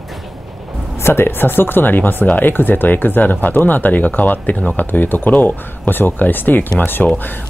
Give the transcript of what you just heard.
さて、早速となりますが、エクゼとエクゼアルファどのあたりが変わっているのかというところをご紹介していきましょう。